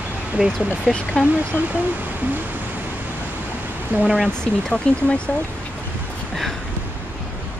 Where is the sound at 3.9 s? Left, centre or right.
Right.